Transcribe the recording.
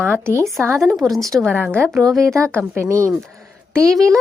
மாற்றி சாதனை புரிஞ்சிட்டு வராங்க ப்ரோவேதா கம்பெனி. டிவியில்.